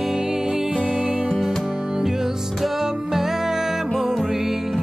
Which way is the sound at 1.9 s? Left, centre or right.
Centre.